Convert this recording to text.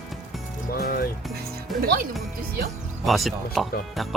うまい. うまい는 뭔 뜻이야? 맛있다. 맛있다. 약간.